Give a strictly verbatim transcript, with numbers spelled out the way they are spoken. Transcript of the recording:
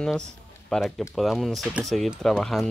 Para que podamos nosotros seguir trabajando.